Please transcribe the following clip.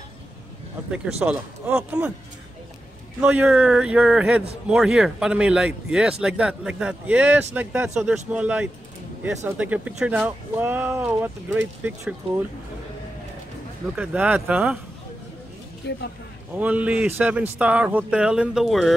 I'll take your solo. Oh, come on. No, your head's more here. Para may light. Yes, like that, like that. Yes, like that. So there's more light. Yes, I'll take your picture now. Wow, what a great picture, Cole. Look at that, huh? Here, Papa. Only 7-star hotel in the world.